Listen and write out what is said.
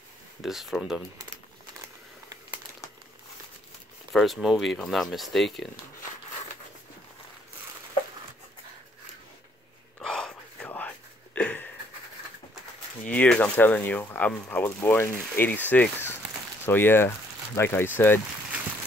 This is from the first movie, if I'm not mistaken. Oh my god. Years, I'm telling you. I was born in 86. So yeah, like I said.